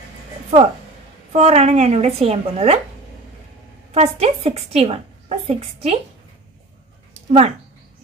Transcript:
4 4 ആണ് ഞാനിവിടെ ചെയ്യാൻ പോകുന്നത്. ഫസ്റ്റ് 61. അപ്പോൾ 61.